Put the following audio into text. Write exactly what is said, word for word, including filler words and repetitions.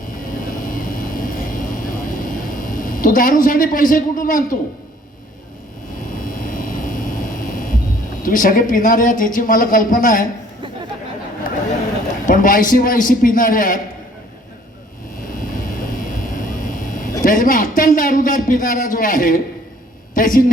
तो दारूसाठी पैसे कुठून आणतो? तुम्ही सगळे पिणारे आहात याची मला कल्पना आहे, पण वायसी वायसी पिणारे आहात. त्याच्यामुळे अट्टल दारूदार पिणारा जो आहे त्याची.